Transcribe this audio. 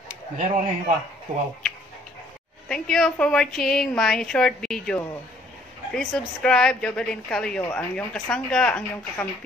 Masero ni pa, tugaw. Thank you for watching my short video. Please subscribe, Jovelyn Calio, ang iyong kasangga, ang iyong kakampi.